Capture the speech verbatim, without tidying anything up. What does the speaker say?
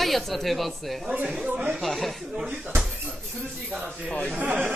いやつが定番っすね。はい。はい。